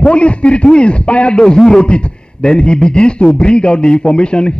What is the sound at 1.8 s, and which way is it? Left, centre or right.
A man's voice, left.